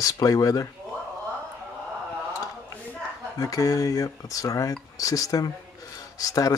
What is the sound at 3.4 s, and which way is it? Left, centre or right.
Speech, left.